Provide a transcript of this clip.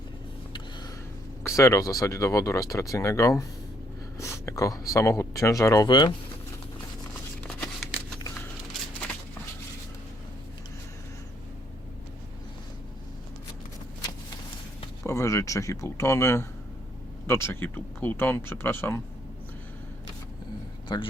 Ksero w zasadzie dowodu rejestracyjnego jako samochód ciężarowy. Powyżej 3,5 tony, do 3,5 ton, przepraszam. Także